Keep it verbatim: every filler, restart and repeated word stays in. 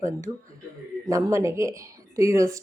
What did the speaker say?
ಬಂದು ನಮ್ಮನೆಗೆ.